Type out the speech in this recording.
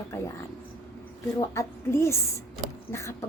Kakayahan. Pero at least, nakapag